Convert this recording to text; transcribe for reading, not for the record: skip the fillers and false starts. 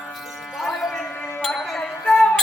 வாழும் என்று வாக்களித்த.